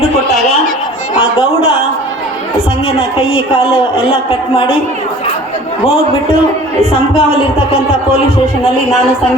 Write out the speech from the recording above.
ಕೊಟ್ಟಾಗ ಆ ಗೌಡ ಸಂಗ್ಯನ ಕೈ ಕಾಲು ಎಲ್ಲ ಕಟ್ ಮಾಡಿ ಹೋಗ್ಬಿಟ್ಟು ಸಂಪಗಾವಲ್ಲಿರ್ತಕ್ಕಂಥ ಪೊಲೀಸ್ ಸ್ಟೇಷನಲ್ಲಿ ನಾನು.